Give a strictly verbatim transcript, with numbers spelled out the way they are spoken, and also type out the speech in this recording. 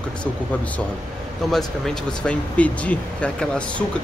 Que seu corpo absorve. Então, basicamente, você vai impedir que aquela açúcar.